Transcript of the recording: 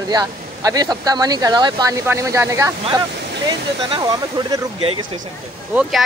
दिया। अभी सबका मन ही कर रहा है पानी पानी में जाने का। हमारा प्लेन जो था ना हवा में थोड़ी देर रुक गया एक स्टेशन पे। वो क्या।